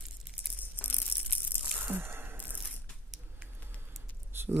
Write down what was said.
So